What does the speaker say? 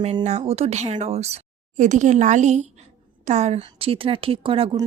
না, ও তো ঢ্যাঁড়স। এদিকে লালি তার চিত্রা ঠিক করা।